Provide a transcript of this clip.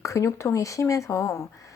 근육통이 심해서.